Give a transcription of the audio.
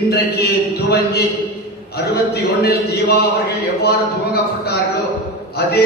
இன்றைக்கு துவங்கி 61 ஜீவா அவர்கள் எவ்வாறு துவங்கப்பட்டார்களோ அதே.